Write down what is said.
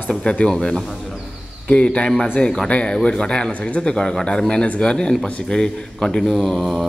वास्तविकता त्यो हुँदैन। केही टाइममा चाहिँ वेट घटाइहाल्न सकिन्छ, त्यो घटाएर म्यानेज गर्ने अनि पछि फेरि कन्टिन्यू।